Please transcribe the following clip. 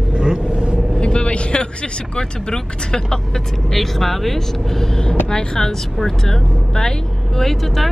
Ik ben met Joost in zijn korte broek, terwijl het 1 graden is. Wij gaan sporten bij, hoe heet het daar?